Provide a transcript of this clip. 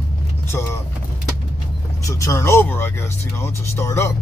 to turn over, I guess, you know, to start up.